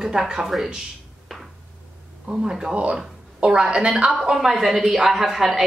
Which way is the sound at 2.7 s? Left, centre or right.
Right.